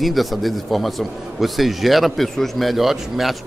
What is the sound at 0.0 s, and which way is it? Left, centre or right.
Speech, centre.